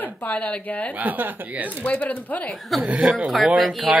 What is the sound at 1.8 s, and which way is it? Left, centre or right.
Speech, left.